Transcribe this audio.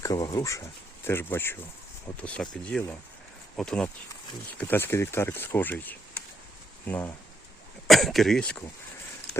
Цікава груша, теж бачу, от оса під'їла. От вона, китайський ліхтарик, схожий на киргизьку.